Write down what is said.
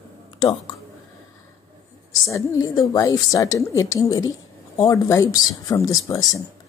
talk. Suddenly the wife started getting very odd vibes from this person.